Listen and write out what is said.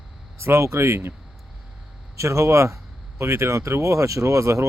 Слава Україні! Чергова повітряна тривога, чергова загроза.